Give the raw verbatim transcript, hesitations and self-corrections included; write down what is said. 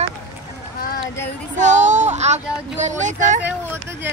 हाँ, जल्दी से आओ, घूम के जाओ। जो उड़ीसा से हो तो।